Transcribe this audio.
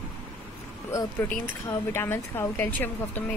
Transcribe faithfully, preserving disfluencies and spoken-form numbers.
Proteins खाओ, vitamin खाओ, calcium खाओ, तुम्हें।